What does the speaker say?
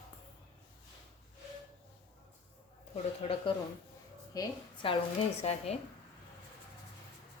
थोडं थोडं करून हे चाळून घ्यायचं आहे.